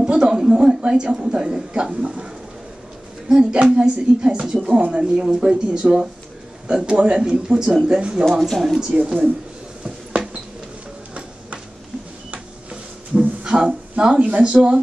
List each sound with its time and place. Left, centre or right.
0.0 s a sound: right
0.5 s a woman's voice: right
8.3 s speech: centre
8.6 s speech: centre
9.8 s a sound: right
13.1 s speech: right